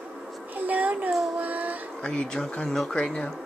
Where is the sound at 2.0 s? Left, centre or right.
Left.